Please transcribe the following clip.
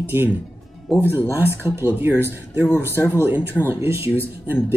Over the last couple of years, there were several internal issues and